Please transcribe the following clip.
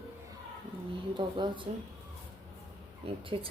आणि हे दोघं अजून इथेच.